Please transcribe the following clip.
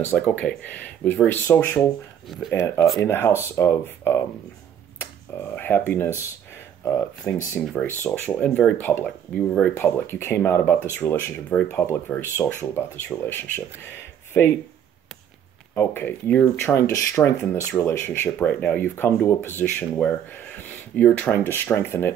It's like, okay, it was very social in the house of happiness. Things seemed very social and very public. You were very public. You came out about this relationship very public, very social about this relationship. Fate, okay, you're trying to strengthen this relationship right now. You've come to a position where you're trying to strengthen it.